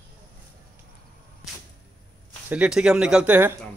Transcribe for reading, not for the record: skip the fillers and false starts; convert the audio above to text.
चलिए ठीक है, हम निकलते हैं।